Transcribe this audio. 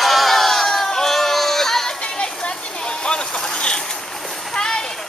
ファンの人以外座ってね。ファンの人8人。